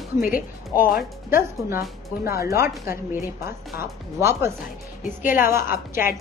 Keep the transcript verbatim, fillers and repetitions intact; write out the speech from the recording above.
मिले और दस गुना गुना लौट कर मेरे पास आप वापस आए। इसके अलावा आप चैट।